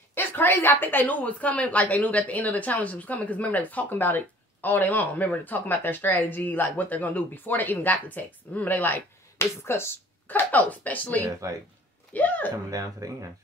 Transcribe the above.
It's crazy. I think they knew it was coming. Like, they knew that the end of the challenge was coming because remember they was talking about it all day long. Remember talking about their strategy, like what they're going to do before they even got the text. Remember they like, this is cutthroat, especially. Yeah, it's like coming down to the end.